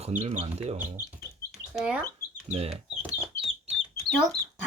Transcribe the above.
건들면 안 돼요. 그래요? 네. 저.